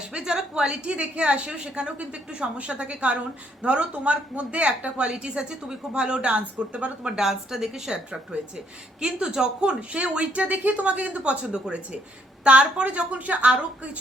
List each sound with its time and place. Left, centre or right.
0.1 s a woman's voice: centre
7.2 s a woman's voice: centre; by 14.0 s right